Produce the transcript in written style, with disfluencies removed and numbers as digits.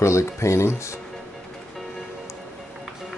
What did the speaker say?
Acrylic paintings.